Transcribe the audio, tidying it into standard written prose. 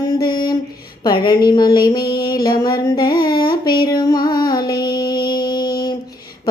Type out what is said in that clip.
வந்து பழனிமலை மேலமர்ந்த பெருமாளே.